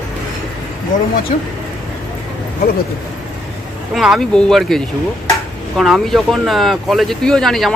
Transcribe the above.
গরম আছে, ভালো খেতে। এবং আমি বহুবার খেয়েছি শুভ, কারণ আমি যখন কলেজে, তুইও জানিস আমার।